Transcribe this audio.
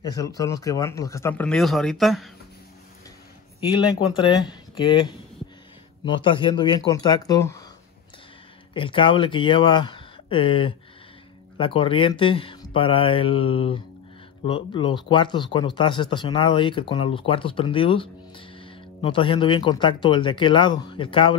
Esos son los que están prendidos ahorita. Y le encontré que no está haciendo bien contacto el cable que lleva la corriente para los cuartos cuando estás estacionado ahí, que con los cuartos prendidos. No está haciendo bien contacto el de aquel lado, el cable.